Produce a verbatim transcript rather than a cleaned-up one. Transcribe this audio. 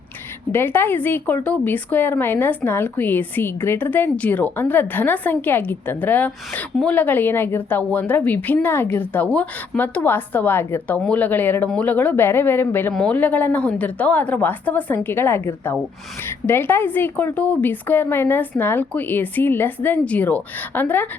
Delta is equal to b square minus ನಾಲ್ಕು a c greater than zero ಅಂದ್ರೆ ಧನ ಸಂಖ್ಯೆ ಆಗಿತ್ತಂದ್ರೆ ಮೂಲಗಳು ಏನಾಗಿರ್ತಾವು ಅಂದ್ರೆ ವಿಭಿನ್ನ ಆಗಿರ್ತಾವು ಮತ್ತು ವಾಸ್ತವ ಆಗಿರ್ತಾವೆ. ಮೂಲಗಳು, ಎರಡು ಮೂಲಗಳು ಬೇರೆ ಬೇರೆ ಬೆಲೆ ಮೌಲ್ಯಗಳನ್ನು ಹೊಂದಿರ್ತಾವೆ, ಆದ್ರೆ ವಾಸ್ತವ ಸಂಖ್ಯೆಗಳಾಗಿರ್ತಾವು. Delta is equal to b square minus ನಾಲ್ಕು a c less than zero ಅಂದ್ರೆ.